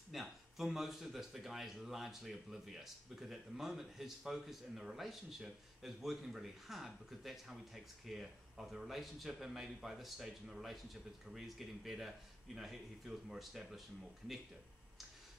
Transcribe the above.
Now, for most of this, the guy is largely oblivious because at the moment his focus in the relationship is working really hard because that's how he takes care of the relationship, and maybe by this stage in the relationship his career is getting better, you know, he feels more established and more connected.